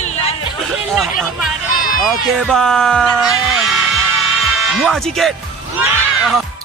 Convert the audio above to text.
Okey, bye. Muah sikit.